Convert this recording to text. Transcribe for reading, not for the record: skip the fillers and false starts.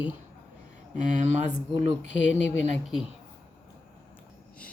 মাছগুলো খেয়ে নেবে নাকি।